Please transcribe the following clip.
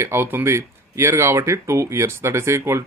అవుతుంది. ఇయర్ కాబట్టి 2 years, that is equal.